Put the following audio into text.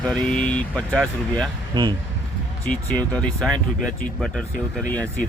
તરી 50 રૂપિયા. ચીઝ સેવ તરી 60 રૂપિયા, ચીઝ બટર સેવ તરી 80.